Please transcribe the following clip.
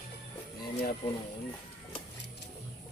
Ini ya pu nung.